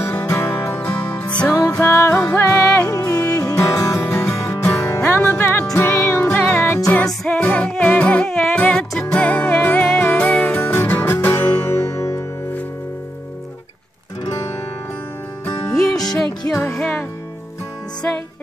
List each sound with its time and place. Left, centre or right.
0.3 s music: left
0.7 s music: centre
1.9 s music: left
7.2 s music: centre; by 12.3 s left
15.7 s music: centre